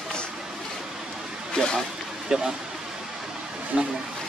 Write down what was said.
ជាប់អត់ជាប់អត់នោះ។